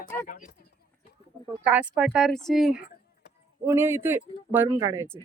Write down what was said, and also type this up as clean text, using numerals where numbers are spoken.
कास पठारची उणीव इथे भरून काढायची.